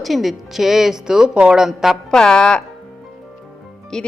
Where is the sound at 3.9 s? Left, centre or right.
Centre.